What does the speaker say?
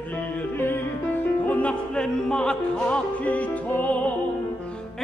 Donna flemma capitò.